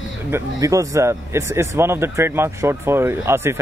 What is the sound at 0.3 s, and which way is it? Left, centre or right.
Speech, centre.